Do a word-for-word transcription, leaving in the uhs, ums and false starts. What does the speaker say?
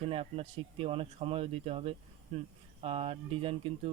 এখানে আপনার শিখতে অনেক সময়ও দিতে হবে। হুম, আর ডিজাইন কিন্তু।